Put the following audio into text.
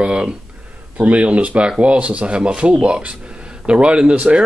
for me on this back wall since I have my toolbox. Now right in this area.